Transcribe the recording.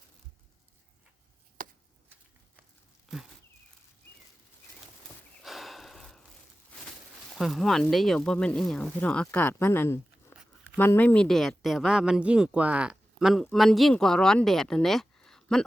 ข่อยฮ้อนได้อยู่ บ่แม่นอีหยังพี่น้อง อากาศมันไม่มีแดด แต่ว่ามันยิ่งกว่าร้อนแดดน่ะเด้ มัน